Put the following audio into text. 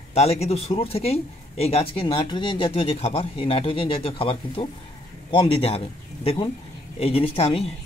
তাহলে কিন্তু শুরুর থেকেই এই গাছকে নাইট্রোজেন জাতীয় যে খাবার, এই নাইট্রোজেন জাতীয় খাবার কিন্তু কম দিতে হবে। দেখুন, এই জিনিসটা আমি